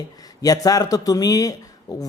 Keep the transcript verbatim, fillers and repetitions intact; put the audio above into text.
याचा अर्थ तुम्ही.